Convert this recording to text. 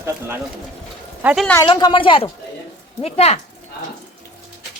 Harshil, nylon khaman છે આ તો મીઠા.